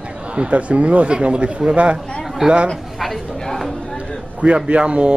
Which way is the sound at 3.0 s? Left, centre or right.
Centre.